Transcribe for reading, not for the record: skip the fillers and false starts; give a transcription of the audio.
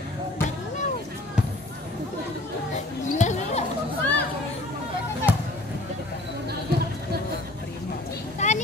Gila lu.